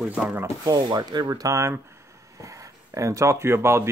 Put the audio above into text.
It's not gonna fall like every time, and talk to you about